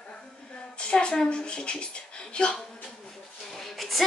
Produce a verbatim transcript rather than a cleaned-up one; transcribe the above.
Co já to nemůžu přečíst? Jo. Chce.